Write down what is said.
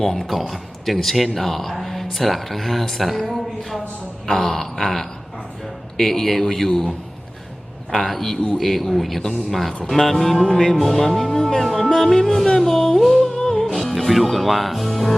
วอร์มก่อน อย่างเช่นสระทั้ง 5 สระ R A E I O U R E U A U อย่างเงี้ยต้องมาครบมามีมูเมโมมามีมูเมโมมามีมูเมโมเดี๋ยวไปดูกันว่า